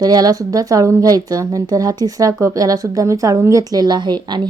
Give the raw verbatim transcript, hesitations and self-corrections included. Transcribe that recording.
तर यालासुद्धा चाळून घ्यायचं. नंतर हा तिसरा कप, यालासुद्धा मी चाळून घेतलेला आहे आणि.